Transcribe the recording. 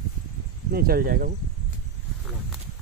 नहीं चल जाएगा वो।